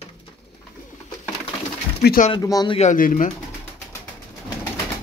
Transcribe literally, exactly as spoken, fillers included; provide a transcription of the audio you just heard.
Bir tane dumanlı geldi elime.